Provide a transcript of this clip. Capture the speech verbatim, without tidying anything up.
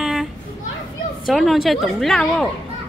Cho nó chơi tổng lao.